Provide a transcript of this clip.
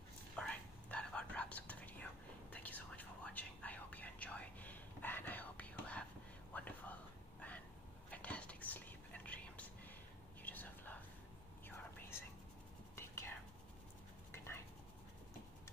Alright, that about wraps up the video. Thank you so much for watching. I hope you enjoy, and I hope you have wonderful and fantastic sleep and dreams. You deserve love. You are amazing. Take care. Good night.